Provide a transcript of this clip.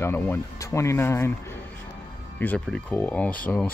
Down to $129. These are pretty cool also.